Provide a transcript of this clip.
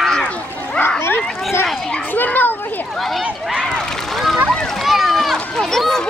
Ready? Set, swim over here.